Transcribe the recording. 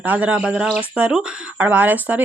అదరా బదరా వస్తారు, ఆడ వారేస్తారు.